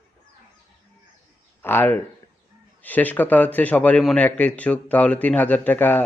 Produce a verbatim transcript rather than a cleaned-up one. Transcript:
আর শেষ কথা হচ্ছে, সবারই মনে একটা ইচ্ছুক, তাহলে তিন হাজার টাকা।